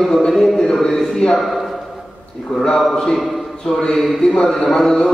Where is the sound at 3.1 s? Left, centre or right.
Centre.